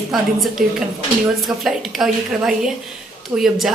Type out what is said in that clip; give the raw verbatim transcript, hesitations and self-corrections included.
इतना दिन से टिकट कंफर्म नहीं हुआ, इसका फ्लाइट का ये करवाई है, तो ये अब जा।